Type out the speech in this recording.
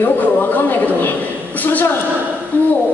よくわかんないけど、それじゃあもう。